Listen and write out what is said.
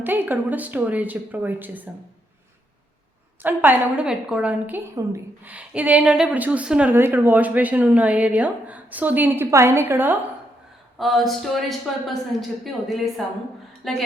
ఇక్కడ కూడా storage provide చేసాం. అండ్ పైన కూడా పెట్టుకోవడానికి ఉంది. ఇదేంటంటే ఇప్పుడు చూస్తున్నారు కదా, ఇక్కడ వాష్ బేసిన్ ఉన్న ఏరియా. సో దీనికి పైన ఇక్కడ స్టోరేజ్ పర్పస్ అని చెప్పి వదిలేసాము. లైక్.